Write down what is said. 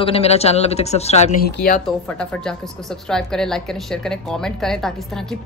लोगों ने मेरा चैनल अभी तक सब्सक्राइब नहीं किया तो फटाफट जाकर उसको सब्सक्राइब करें, लाइक करें, शेयर करें, कमेंट करें, ताकि इस तरह की।